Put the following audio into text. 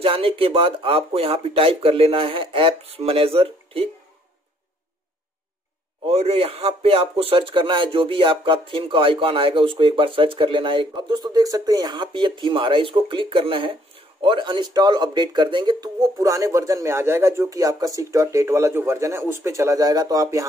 जाने के बाद आपको यहाँ पे टाइप कर लेना है ऐप्स मैनेजर, ठीक। और यहाँ पे आपको सर्च करना है, जो भी आपका थीम का आइकॉन आएगा उसको एक बार सर्च कर लेना है। अब दोस्तों देख सकते हैं यहाँ पे ये थीम आ रहा है, इसको क्लिक करना है और अनइंस्टॉल अपडेट कर देंगे तो वो पुराने वर्जन में आ जाएगा, जो कि आपका 6.8 वाला जो वर्जन है उस पर चला जाएगा। तो आप यहाँ